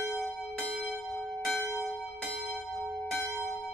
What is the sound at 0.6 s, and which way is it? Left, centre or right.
Church bell, centre.